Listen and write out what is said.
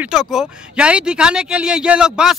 पीड़ितों को यही दिखाने के लिए ये लोग बांस।